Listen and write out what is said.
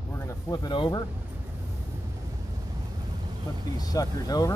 We're going to flip it over. Flip these suckers over.